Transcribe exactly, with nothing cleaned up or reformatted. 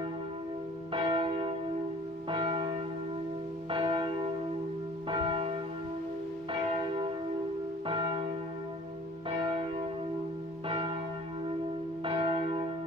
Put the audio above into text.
(no speech)